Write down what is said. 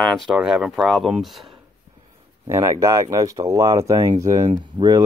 Mine started having problems, and I diagnosed a lot of things, and really